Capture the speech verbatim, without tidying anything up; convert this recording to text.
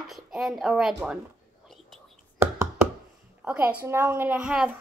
And a red one. What are you doing? Okay, so now I'm gonna have